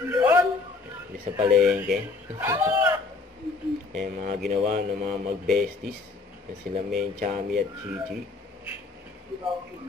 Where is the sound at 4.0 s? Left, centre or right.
Right.